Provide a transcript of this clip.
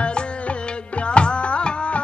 गया।